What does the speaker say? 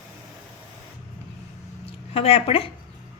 હવે આપણે